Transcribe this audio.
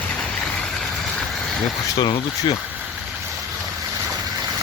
Ve kuşlarımız uçuyor.